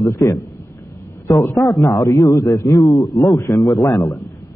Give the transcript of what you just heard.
The skin. So start now to use this new lotion with lanolin.